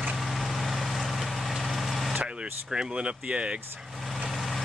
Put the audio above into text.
Tyler's scrambling up the eggs.